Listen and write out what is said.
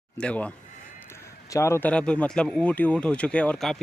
देखो चारों तरफ मतलब ऊँट ही ऊँट हो चुके हैं और काफ़ी।